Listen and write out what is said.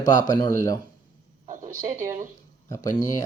പാപ്പനുള്ളല്ലോ. അതും ശരിയാണ്. അപ്പം ഇനി.